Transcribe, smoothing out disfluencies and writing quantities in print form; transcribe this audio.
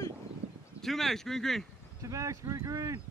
2 max, green, green. 2 max, green, green.